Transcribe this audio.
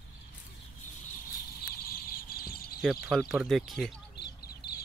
ये फल पर देखिए।